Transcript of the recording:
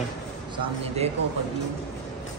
सामने देखो पब्लिक।